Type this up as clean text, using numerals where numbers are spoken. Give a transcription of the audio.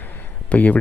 അപ്പോൾ.